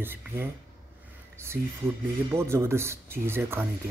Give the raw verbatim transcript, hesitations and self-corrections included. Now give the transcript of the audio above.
Recipe हैं sea food में, ये बहुत ज़बरदस्त चीज़ है खाने के।